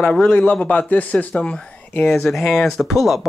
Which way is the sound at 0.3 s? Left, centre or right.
Left.